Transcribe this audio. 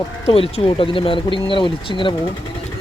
മൊത്തം ഒലിച്ചു പോകട്ടെ, അതിന്റെ മേലെ കൂടി ഇങ്ങനെ ഒലിച്ചിങ്ങനെ പോകും.